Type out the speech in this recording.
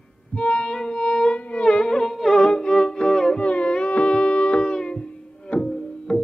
(no speech)